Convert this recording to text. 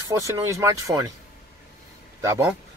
Fosse num smartphone, tá bom?